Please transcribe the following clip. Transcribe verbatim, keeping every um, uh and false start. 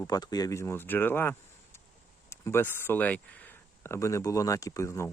Випадку я візьму з джерела без солей, аби не було накипи знову.